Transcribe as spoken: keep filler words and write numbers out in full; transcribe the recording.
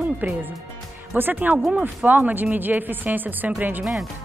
Empresa. Você tem alguma forma de medir a eficiência do seu empreendimento?